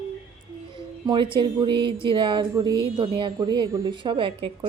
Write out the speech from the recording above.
মরিচের গুঁড়ি, জিরার গুঁড়ি, ধনিয়া গুঁড়ি এগুলি সব এক এক করে।